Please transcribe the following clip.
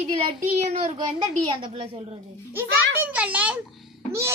இதுல டீன்னு இருக்கும். எந்த டி அந்த பிள்ளை சொல்றது? இசட்டுன்னு சொல்லு. நீ.